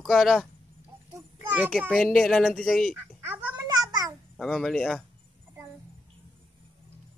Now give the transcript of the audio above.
Tukar dah. Tukar. Jaket pendek lah nanti cari. Abang mana abang? Abang balik lah. Abang.